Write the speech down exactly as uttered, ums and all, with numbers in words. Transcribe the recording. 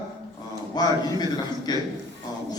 와 리뉴메드가 함께 어,